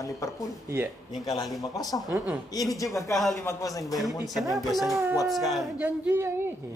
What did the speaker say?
Liverpool. Iya. Yang kalah 5-0. Ini juga kalah 5-0 Bayern Munchen yang biasanya kuat sekali. Janji yang ini.